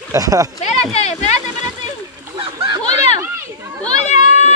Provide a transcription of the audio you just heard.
Espérate, espérate, espérate. Julio, Julio.